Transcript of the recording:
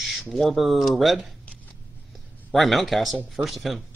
Schwarber red. Ryan Mountcastle, first of him.